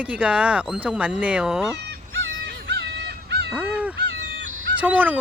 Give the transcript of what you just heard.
기가 엄청 많네요. 아, 처음 오는 것.